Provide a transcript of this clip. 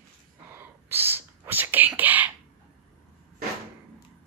Psst, who's a king cat?